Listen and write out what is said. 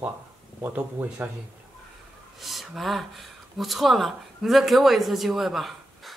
话，我都不会相信你。小白，我错了，你再给我一次机会吧。